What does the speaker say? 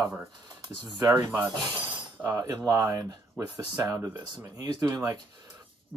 Cover is very much in line with the sound of this. I mean, he's doing like,